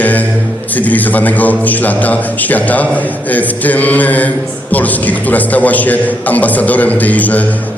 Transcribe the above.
Cywilizowanego świata, w tym Polski, która stała się ambasadorem tejże.